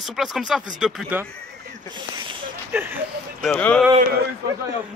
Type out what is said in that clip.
Sur place comme ça, fils de pute, hein.